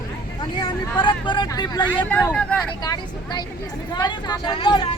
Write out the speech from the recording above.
आणि आम्ही परत परत ट्रिपला येत राहू. आणि गाडी सुद्धा इतकी गाडी खूप सुंदर.